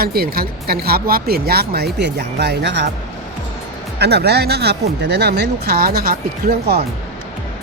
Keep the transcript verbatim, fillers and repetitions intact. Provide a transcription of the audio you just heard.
การเปลี่ยนกันครับว่าเปลี่ยนยากไหมเปลี่ยนอย่างไรนะครับ อันดับแรกนะครับ ผมจะแนะนำให้ลูกค้านะครับ ปิดเครื่องก่อน